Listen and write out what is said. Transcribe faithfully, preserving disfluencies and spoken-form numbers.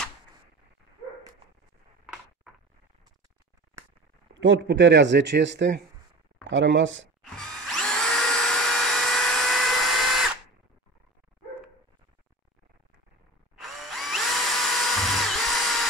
Tot puterea zece este, a rămas.